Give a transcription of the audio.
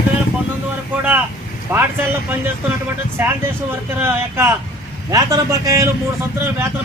2019 వరకు కూడా పాఠశాలలో పనిచేస్తున్నటువంటి శానిటేషన్ వర్కర్ యొక్క వేతన బకాయిలు 3 సంవత్సరాల వేతన.